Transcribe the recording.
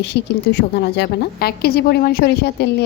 বেশি কিন্তু শুকানো যাবে না। 1 কেজি পরিমাণ সরিষার তেল নিয়ে।